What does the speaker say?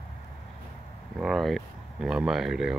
All right. Well, I'm out here.